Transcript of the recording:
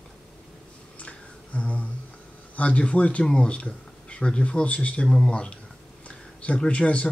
О дефолте мозга, что дефолт системы мозга заключается.